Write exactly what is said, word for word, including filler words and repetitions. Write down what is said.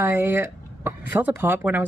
I felt a pop when I was